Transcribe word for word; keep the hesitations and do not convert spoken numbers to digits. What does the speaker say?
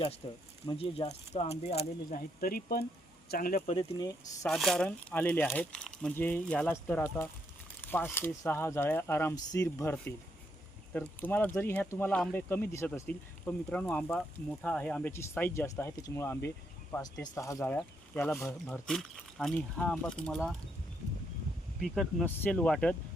जास्त म्हणजे जास्त आंबे आलेले नाहीत, तरी पण चांगल्या पद्धतीने साधारण आलेले आहेत. म्हणजे यालाच तर आता पाच ते सहा जाळ्या आरामशीर भरतील. तर तुम्हाला जरी ह्या तुम्हाला आंबे कमी दिसत असतील, पण मित्रांनो, आंबा मोठा आहे, आंब्याची साईज जास्त आहे, त्याच्यामुळं आंबे पाच ते सहा जाळ्या याला भर भरतील. आणि हा आंबा तुम्हाला पिकत नसेल वाटत.